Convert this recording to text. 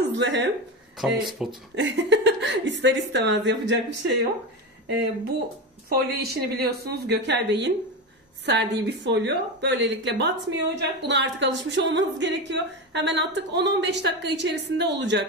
Hızlı hem. Kamu spotu. İster istemez yapacak bir şey yok. Bu folyo işini biliyorsunuz, Göker Bey'in serdiği bir folyo. Böylelikle batmıyor ocak. Buna artık alışmış olmanız gerekiyor. Hemen attık. 10-15 dakika içerisinde olacak.